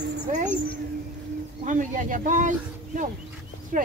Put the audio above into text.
Way. Mohammed Yahya Bye. No, straight.